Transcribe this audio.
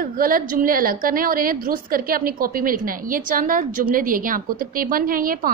गलत जुमले अलग करने हैं और इन्हें दुरुस्त करके अपनी कॉपी में लिखना है। ये चंद जुमले दिए गए हैं आपको, तकरीबन हैं ये।